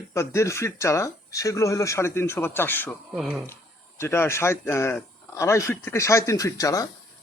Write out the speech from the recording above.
বা 1.5 ফিট চারা, সেগুলো হলো 350 বা 400। যেটা 2.5 ফিট থেকে 3.5 ফিট চারা,